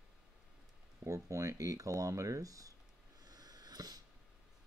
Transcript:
4.8 kilometers.